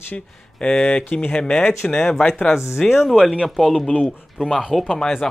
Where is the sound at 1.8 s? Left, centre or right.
Centre.